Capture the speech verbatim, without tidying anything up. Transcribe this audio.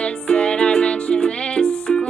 Said I mentioned this.